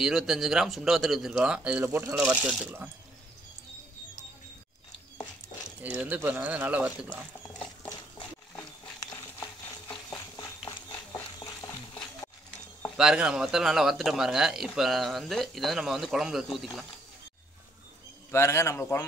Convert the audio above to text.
25 gram சுண்ட வத்தல் எடுத்துருக்கோம். இதில் போட்டு நல்லா வறுத்து எடுத்துக்கலாம். இது வந்து இப்போ வந்து நல்லா வறுத்துக்கலாம். பாருங்கள், நம்ம வத்தல் நல்லா வறுத்துட்டோம் பாருங்கள். இப்போ வந்து இதை வந்து நம்ம வந்து குழம்புல எடுத்து ஊற்றிக்கலாம். பாருங்கள், நம்ம குழம்பு.